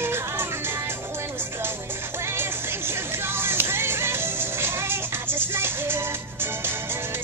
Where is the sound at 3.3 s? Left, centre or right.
Right.